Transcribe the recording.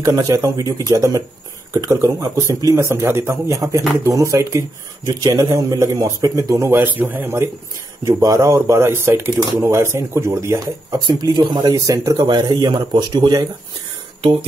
करना चाहता हूँ वीडियो की ज़्यादा मैं क्रिटिकल करूँ, आपको सिंपली मैं समझा देता हूँ। यहाँ पे हमने दोनों साइड के जो चैनल है उनमें लगे मॉस्फेट में दोनों वायर्स जो है हमारे, जो 12 और 12 इस साइड के जो दोनों वायर्स हैं इनको जोड़ दिया है। अब सिंपली जो हमारा ये सेंटर का वायर है ये हमारा पॉजिटिव हो जाएगा, तो।